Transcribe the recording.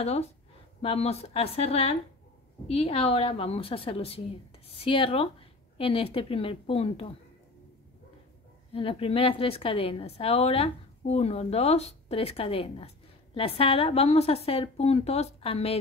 Vamos a cerrar y ahora vamos a hacer lo siguiente. Cierro en este primer punto, en las primeras tres cadenas. Ahora 1, 2, 3 cadenas. Lazada, vamos a hacer puntos a medio.